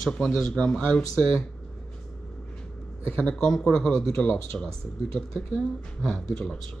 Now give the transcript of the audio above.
150 gram, I would say এখানে কম করে হলো দুটো লবস্টার আছে, দুইটার থেকে, হ্যাঁ দুটো লবস্টার।